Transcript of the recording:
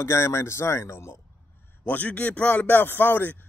Game ain't the same no more. Once you get probably about 40,